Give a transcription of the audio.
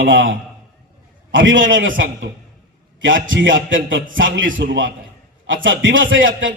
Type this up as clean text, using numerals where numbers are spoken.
मला अभिमानानं सांगतो की आजची ही अत्यंत चांगली सुरुवात आहे. आजचा दिवसही अत्यंत.